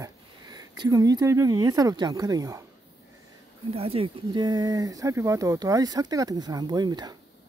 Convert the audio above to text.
지금 이 절벽이 예사롭지 않거든요. 근데 아직 이제 살펴봐도 도라지 삭대 같은 것은 안 보입니다.